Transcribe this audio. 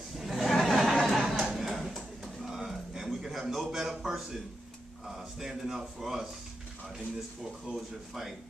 Yeah. And we could have no better person standing up for us in this foreclosure fight.